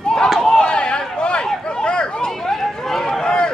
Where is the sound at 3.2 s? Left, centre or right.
Left.